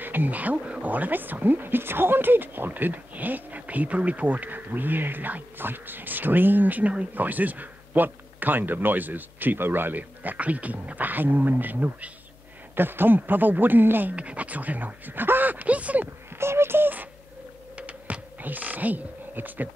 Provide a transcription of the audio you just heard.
And now, all of a sudden, it's haunted. Haunted? Yes, people report weird lights. Lights? Strange noises. Noises? What kind of noises, Chief O'Reilly? The creaking of a hangman's noose. The thump of a wooden leg. That sort of noise. Ah, listen! There it is! They say it's the